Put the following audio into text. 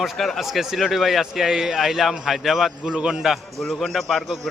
নমস্কার, আজকে সিলেটি ভাই আজকে আইলাম হায়দ্রাবাদ গোলকোন্ডা পার্ক।